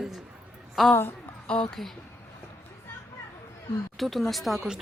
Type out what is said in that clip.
А, окей. Тут у нас також.